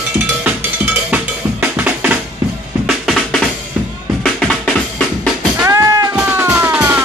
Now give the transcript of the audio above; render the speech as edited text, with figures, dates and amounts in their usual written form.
Eva!